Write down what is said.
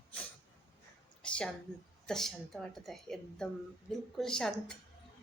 शांत शांत वाटत आहे, एकदम बिलकुल शांत.